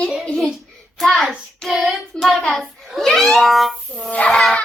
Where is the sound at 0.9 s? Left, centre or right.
Centre.